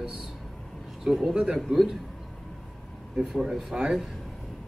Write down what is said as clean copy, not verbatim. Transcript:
So all that are good, L4, L5.